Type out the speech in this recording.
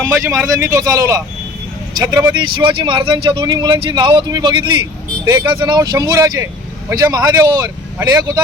संभाजी महाराजांनी तो चालवला. छत्रपती शिवाजी महाराजांच्या दोन्ही मुलांची नावं तुम्ही बघितली तर एकाचं नाव शंभूराजे म्हणजे महादेवावर आणि एक होता.